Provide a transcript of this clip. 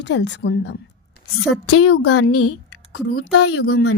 తెలుసుకుందాం. సత్యయుగాన్ని కృతయుగం అని.